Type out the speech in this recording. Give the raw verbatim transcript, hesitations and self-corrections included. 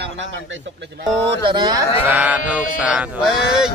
ណាបានដីសុខដីចម្រើន អូចាណា សាធុសាធុ។ វែង។